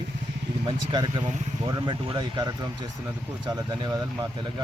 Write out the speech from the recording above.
ఇది మంచి కార్యక్రమం. గవర్నమెంట్ కూడా ఈ కార్యక్రమం చేస్తున్నందుకు చాలా ధన్యవాదాలు. మా తెలంగాణ.